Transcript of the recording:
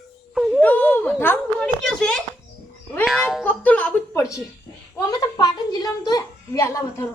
તો વધારો મળી ગયો છે, હવે કોક તો લાવવું જ પડશે. અમે તો પાટણ જિલ્લામાં તો વહેલા વધારો.